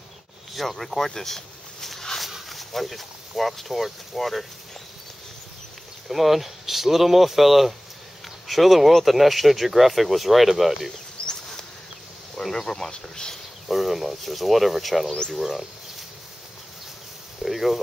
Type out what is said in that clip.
Yo, record this. Watch it walks toward water. Come on, just a little more, fella. Show the world that National Geographic was right about you. Or River Monsters. Or River Monsters, or whatever channel that you were on. There you go.